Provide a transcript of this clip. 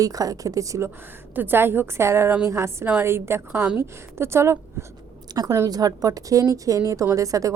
খেতে ছিল। তো যাই হোক, স্যার আর আমি হাসছিলাম। আর এই দেখো আমি, তো চলো এখন আমি ঝটপট খেয়ে নিই, খেয়ে নিয়ে তোমাদের সাথে।